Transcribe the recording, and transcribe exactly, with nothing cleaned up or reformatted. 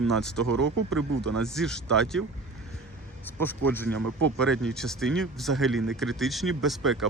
сімнадцятого року, прибув до нас зі Штатів з пошкодженнями по передній частині, взагалі не критичні, безпека.